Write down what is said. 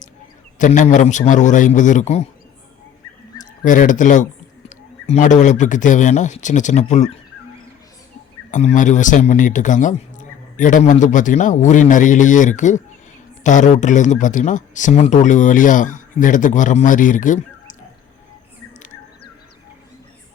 தென்னை மரம் சுமார் ஒரு 50 இருக்கும். வேறு இடத்துல மாடு வளர்ப்புக்கு தேவையான சின்ன சின்ன புல் அந்த மாதிரி விவசாயம் பண்ணிக்கிட்டு இருக்காங்க. இடம் வந்து பார்த்திங்கன்னா ஊரின் அருகிலேயே இருக்குது. தார் ரோட்டிலேருந்து பார்த்திங்கன்னா சிமெண்ட் ரோடு வழியாக இந்த இடத்துக்கு வர்ற மாதிரி இருக்குது.